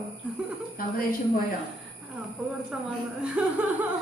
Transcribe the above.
നമുക്ക് ദേഷ്യം പോയോ? അപ്പൊ കുറച്ച് സമാധാനം.